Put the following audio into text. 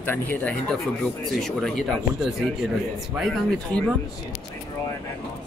Dann hier dahinter verbirgt sich, oder hier darunter seht ihr das Zweiganggetriebe.